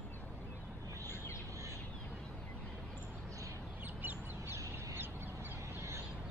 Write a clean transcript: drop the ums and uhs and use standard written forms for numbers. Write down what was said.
(no speech)